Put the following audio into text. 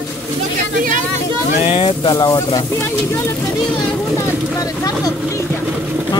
Lo que sí hay, yo Meta la otra. Lo que sí hay, yo le he pedido es una para echar tortilla.